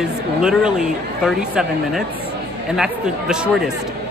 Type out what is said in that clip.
Is literally 37 minutes, and that's the shortest.